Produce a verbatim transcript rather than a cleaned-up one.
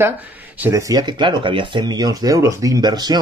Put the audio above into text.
Se decía que, claro, que había cen millóns de euros de inversión.